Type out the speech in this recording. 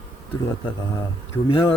들어갔다가 교미하.